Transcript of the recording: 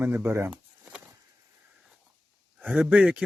Ми не беремо. Гриби, які